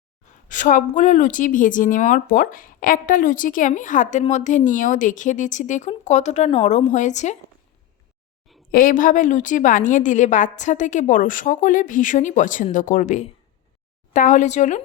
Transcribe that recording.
সবগুলো লুচি ভেজে নেওয়ার পর একটা লুচিকে আমি হাতের মধ্যে নিয়েও দেখিয়ে দিচ্ছি, দেখুন কতটা নরম হয়েছে। এইভাবে লুচি বানিয়ে দিলে বাচ্চা থেকে বড় সকলে ভীষণই পছন্দ করবে। তাহলে চলুন।